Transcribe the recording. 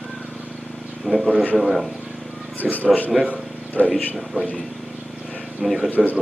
Не переживемо цих страшних трагічних подій. Мені хотілося б.